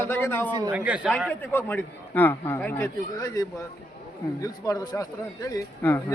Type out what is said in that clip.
ನಾವು ಸಾಂಕೇತಿಕವಾಗಿ ಮಾಡಿದ್ವಿ. ಹಾಂ ಹಾಂ ಸಾಂಕೇತಿಕವಾಗಿ ನಿಲ್ಲಿಸಬಾರ್ದು ಶಾಸ್ತ್ರ ಅಂತೇಳಿ. ಹಾಂ.